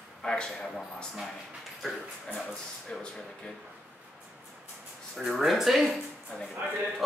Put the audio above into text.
I actually had one last night, and it was really good. Are you rinsing? I think it'll be good.